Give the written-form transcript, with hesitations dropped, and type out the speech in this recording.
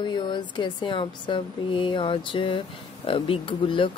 Viewers, कैसे हैं आप सब। ये आज बिग गुल्लक।